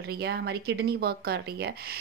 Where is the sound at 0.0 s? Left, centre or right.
Right.